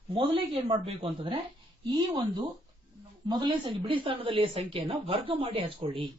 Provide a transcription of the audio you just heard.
ಮೊದಲಿಗೆ ಏನ್ ಮಾಡಬೇಕು ಅಂತಂದ್ರೆ ಈ ಒಂದು ಮೊದಲನೇ ಸಂಖ್ಯೆ ಬಿಡಿ ಸ್ಥಾನದಲ್ಲಿ ಸಂಖ್ಯೆಯನ್ನ ವರ್ಗ ಮಾಡಿ ಹಚ್ಕೊಳ್ಳಿ.